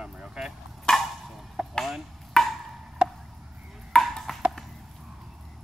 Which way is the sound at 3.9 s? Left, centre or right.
Centre.